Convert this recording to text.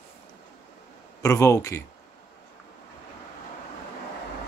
Prvouky.